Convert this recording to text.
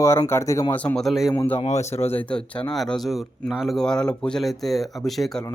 వారం కార్తీక మాసం మొదలయ్యే ముందు అమావాస్య రోజు అయితే వచ్చాను. ఆ రోజు 4 వారాల పూజలు అయితే అభిషేకాలు.